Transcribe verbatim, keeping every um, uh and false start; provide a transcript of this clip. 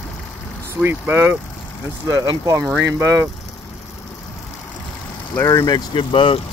Sweet boat. This is a Umpqua Marine boat. Larry makes good boats.